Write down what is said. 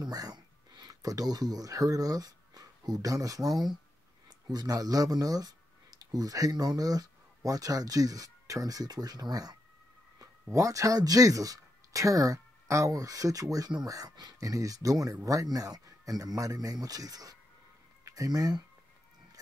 Around. For those who have hurted us, who done us wrong, who's not loving us, who's hating on us, watch how Jesus turned the situation around. Watch how Jesus turned our situation around. And he's doing it right now in the mighty name of Jesus. Amen.